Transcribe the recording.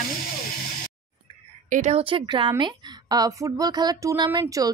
এটা হচ্ছে গ্রামে ফুটবল খেলার টুর্নামেন্ট চলছে।